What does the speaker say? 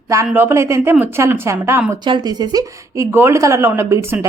దాని లోపల అయితే ముత్యాలు వచ్చాయన్నమాట. ఆ ముత్యాలు తీసేసి ఈ గోల్డ్ కలర్లో ఉన్న బీడ్స్ ఉంటాయి.